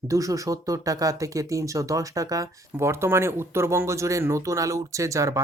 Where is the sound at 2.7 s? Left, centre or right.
Right.